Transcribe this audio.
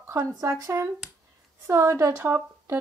Construction. So the